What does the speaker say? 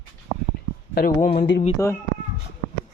अरे वो मंदिर भी तो है।